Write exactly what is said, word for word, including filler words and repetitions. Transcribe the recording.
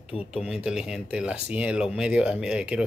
Astuto, muy inteligente. La, los medios, eh, quiero